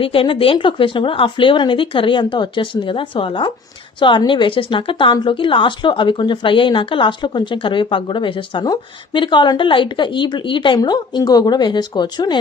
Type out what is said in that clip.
కర్రీకైనా దేంట్లోకి వేసినా కూడా ఆ ఫ్లేవర్ అనేది కర్రీ అంతా వచ్చేస్తుంది కదా. సో అలా అన్నీ వేసేసినాక దాంట్లోకి లాస్ట్లో అవి కొంచెం ఫ్రై అయినాక లాస్ట్లో కొంచెం కరివేపాకు కూడా వేసేస్తాను. మీరు కావాలంటే లైట్గా ఈ టైంలో ఇంగువ కూడా వేసేసుకోవచ్చు.